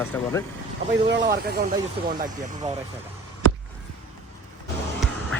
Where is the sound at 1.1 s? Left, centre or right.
Right.